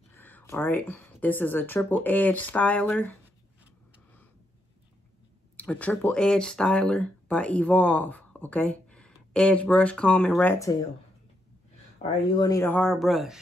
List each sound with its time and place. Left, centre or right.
0.1 s speech: centre
5.6 s speech: centre
12.0 s speech: left
12.4 s speech: centre